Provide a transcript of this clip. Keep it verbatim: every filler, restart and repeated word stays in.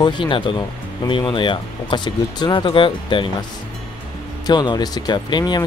コーヒーなどの飲み物やお菓子、グッズなどが売ってあります。今日の列席はプレミアム。